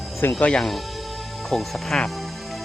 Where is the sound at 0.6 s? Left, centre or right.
Centre.